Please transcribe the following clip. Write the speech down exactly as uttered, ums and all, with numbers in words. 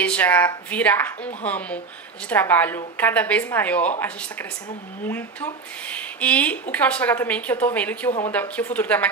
Virar um ramo de trabalho cada vez maior, a gente tá crescendo muito. E o que eu acho legal também é que eu tô vendo que o ramo da, que o futuro da